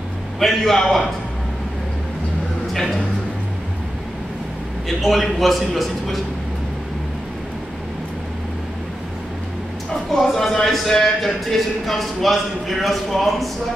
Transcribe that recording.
When you are what? Tempted. It only worsens your situation. Of course, as I said, temptation comes to us in various forms.